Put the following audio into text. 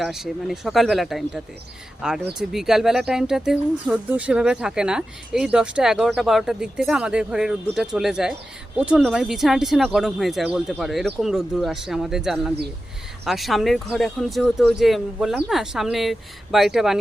আসে, মানে সকালবেলা টাইমটাতে। আর হচ্ছে বিকালবেলা টাইমটাতেও রোদ্দুর সেভাবে থাকে না, এই 10টা 11টা 12টার দিক থেকে আমাদের ঘরে রোদ্দুরটা চলে যায় প্রচণ্ড, মানে বিছানা টিছানা গরম হয়ে যায় বলতে পারো, এরকম রোদ্দুর আসে আমাদের জানলা দিয়ে। আর সামনের ঘর এখন যেহেতু ওই যে বললাম না, সামনের বাড়িটা বানিয়ে।